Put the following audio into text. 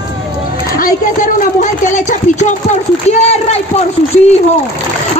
Hay que ser una mujer que le echa pichón por su tierra y por sus hijos.